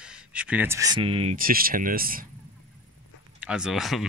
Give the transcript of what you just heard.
Wir spielen jetzt ein bisschen Tischtennis. Also.